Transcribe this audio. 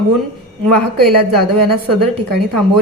वाहक कैलास जाधव यांना सदर ठिकाणी थांबवले.